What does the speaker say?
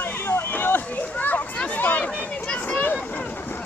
Joj, joj, kako smo stari.